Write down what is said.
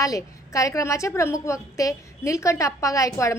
आले. कार्यक्रमाचे प्रमुख वक्ते नीलकंठ आप्पा गायकवाड.